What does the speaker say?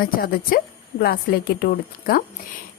ചതച്ച് ഗ്ലാസ്സിലേക്ക് ഇട്ട് കൊടുക്കാം.